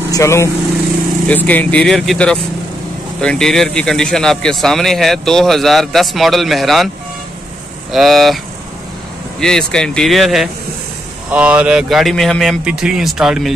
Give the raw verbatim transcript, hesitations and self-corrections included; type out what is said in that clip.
चलूँ इसके इंटीरियर की तरफ तो इंटीरियर की कंडीशन आपके सामने है। दो हज़ार दस मॉडल मेहरान, आ, ये इसका इंटीरियर है और गाड़ी में हमें M P three installed मिल।